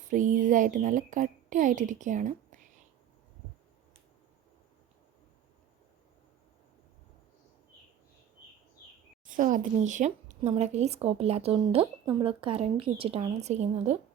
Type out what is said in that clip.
ഫ്രീസായിട്ട് നല്ല കട്ടിയായിട്ടിരിക്കുകയാണ്. സോ അതിനുശേഷം നമ്മുടെ കയ്യിൽ സ്കോപ്പില്ലാത്തതുകൊണ്ട് നമ്മൾ കറണ്ട് വെച്ചിട്ടാണ് ചെയ്യുന്നത്.